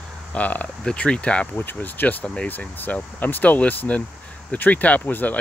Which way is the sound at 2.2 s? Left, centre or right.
Centre.